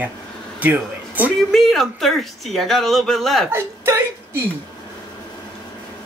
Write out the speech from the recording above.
Do it. What do you mean I'm thirsty? I got a little bit left. I'm thirsty.